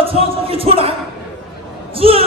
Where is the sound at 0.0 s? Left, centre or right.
Centre.